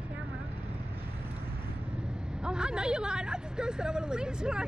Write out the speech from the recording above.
Camera. Oh my God. I know you're lying. I just girl said I want to look this camera.